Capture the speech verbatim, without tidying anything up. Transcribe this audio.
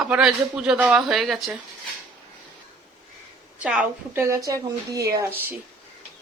তারপরে ওই যে পুজো দেওয়া হয়ে গেছে, চাও ফুটে গেছে, এখন দিয়ে আসি।